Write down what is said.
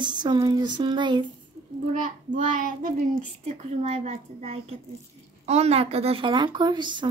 Sonuncusundayız. Bu arada benimkisi de kurumaya başladı arkadaşlar. 10 dakikada falan kurursun.